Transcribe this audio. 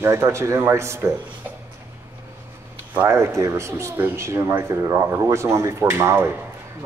Yeah, I thought she didn't like spit. Violet gave her some spit and she didn't like it at all. Or who was the one before Molly?